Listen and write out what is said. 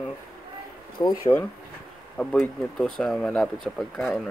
Caution, avoid nyo to sa malapit sa pagkain.